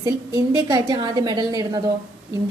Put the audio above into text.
ഇന്ത്യക്കായിട്ട് ആദ്യ മെഡൽ നേടുന്നതോ?